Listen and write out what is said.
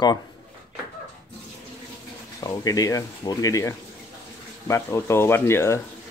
Con. 6 cái đĩa, 4 cái đĩa, bát ô tô, bát nhựa.